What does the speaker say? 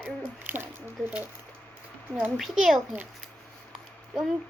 만들어. 연필이에요, 그냥.